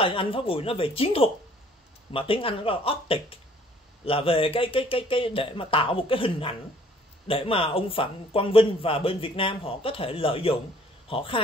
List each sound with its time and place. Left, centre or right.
0.0 s speech: left